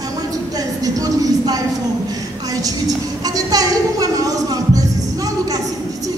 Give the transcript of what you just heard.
I went to test, they told me it's typhoid. I treat. At the time, even when my husband presses, he now look as if the thing.